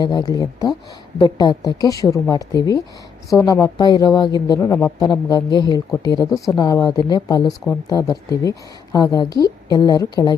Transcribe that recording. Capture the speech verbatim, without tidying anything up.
ಒಳ್ಳೆಯದಾಗಲಿ ಅಂತ ಬೆಟ್ಟ ಹತ್ತಕ್ಕೆ ಶುರು ಮಾಡ್ತೀವಿ. ಸೊ ನಮ್ಮಪ್ಪ ಇರೋವಾಗಿಂದನೂ ನಮ್ಮಪ್ಪ ನಮ್ಗೆ ಹಂಗೆ ಹೇಳ್ಕೊಟ್ಟಿರೋದು. ಸೊ ನಾವು ಅದನ್ನೇ ಪಾಲಿಸ್ಕೊತಾ ಬರ್ತೀವಿ. ಹಾಗಾಗಿ ಎಲ್ಲರೂ ಕೆಳಗೆ.